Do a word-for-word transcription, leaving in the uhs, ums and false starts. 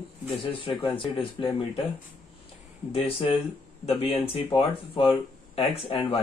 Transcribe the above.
This is frequency display meter. This is the B N C pots for X and Y.